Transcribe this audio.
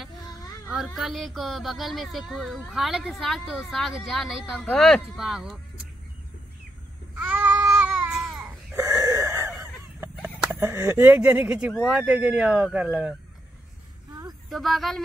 और कल एक बगल में से उखाड़े थे साग, तो साग जा नहीं पाए, छिपा हो। एक जनी के छिपवा, एक जनी आओ कर लगा। तो बगल।